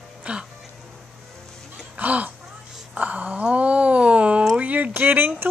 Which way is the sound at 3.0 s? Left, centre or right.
Right.